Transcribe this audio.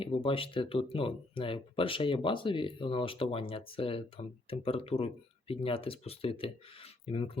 Ви бачите тут, ну, по-перше, є базові налаштування, це там температуру підняти, спустити, вімкнути.